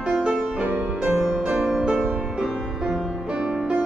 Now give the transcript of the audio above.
(no speech)